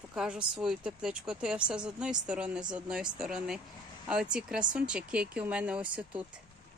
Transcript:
Покажу свою тепличку, то я все з одної сторони, з одної сторони. А оці красунчики, які у мене ось отут.